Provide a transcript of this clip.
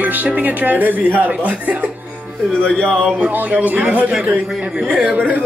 Your shipping address. And they be hot about it. They be like, y'all almost 100K. Yeah, but it's